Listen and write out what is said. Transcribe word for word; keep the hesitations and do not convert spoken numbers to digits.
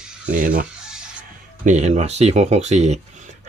นี่เห็นบ่ นี่เห็นบ่สี่หกหกสี่